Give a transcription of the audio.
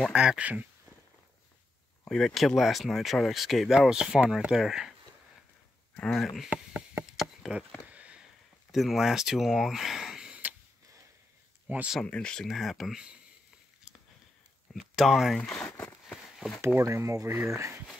More action. Like that kid last night tried to escape. That was fun right there. Alright. But didn't last too long. Want something interesting to happen. I'm dying of boredom over here.